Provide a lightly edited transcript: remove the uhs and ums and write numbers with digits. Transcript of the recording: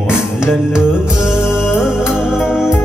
Lần mơ.